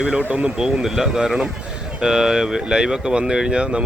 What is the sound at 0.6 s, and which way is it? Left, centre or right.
Speech, centre.